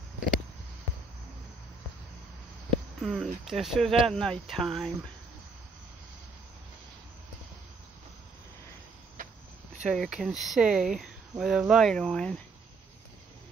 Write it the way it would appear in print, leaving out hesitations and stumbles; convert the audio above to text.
This is at nighttime. So you can see with a light on.